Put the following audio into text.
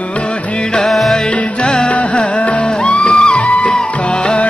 हिँडाइ जहाँ।